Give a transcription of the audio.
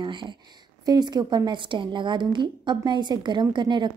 है। फिर इसके ऊपर मैं स्टैंड लगा दूंगी। अब मैं इसे गर्म करने रख।